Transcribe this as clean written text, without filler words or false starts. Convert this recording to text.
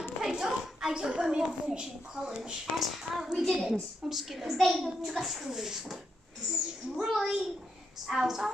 I don't remember finishing college. We didn't. I'm just gonna. Because they took us to destroy our.